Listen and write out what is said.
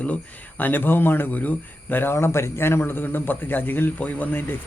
അനുഭവമാണ് ഗുരു. ധാരാളം പരിജ്ഞാനമുള്ളത് കൊണ്ടും 10 രാജ്യങ്ങളിൽ പോയി വന്നതിന്റെ.